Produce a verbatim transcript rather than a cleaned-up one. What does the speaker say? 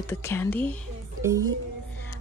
The candy, eight.